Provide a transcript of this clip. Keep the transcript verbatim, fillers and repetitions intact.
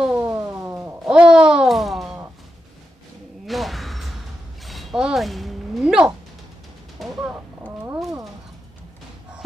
Oh. No. Oh, no. Oh, oh.